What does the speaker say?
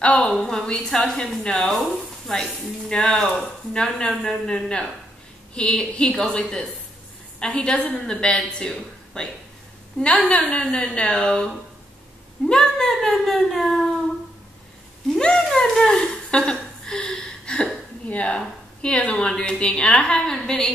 Oh, when we tell him no, like no, no, no, no, no, no. He goes like this. And he does it in the bed too. Like, no, no, no, no, no. No, no, no, no, no. No, no, no. Yeah, he doesn't want to do anything. And I haven't been